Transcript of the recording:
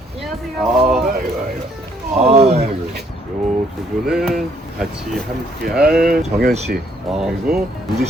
안녕하세요. 아이고, 아이고. 아이고. 요 두 분은 같이 함께할 정현 씨 그리고 은지.